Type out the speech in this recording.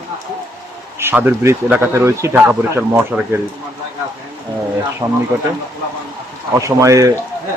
Sadur bridge এলাকাতে রয়েছি, ঢাকা বরিশাল মহাসড়কের সন্নিকটে। অসময়ে।